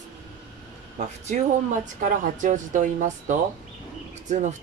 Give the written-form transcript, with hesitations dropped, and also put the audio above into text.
府中本町から八王子と言いますと、普通の府